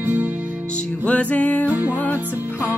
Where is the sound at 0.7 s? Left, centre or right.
Centre.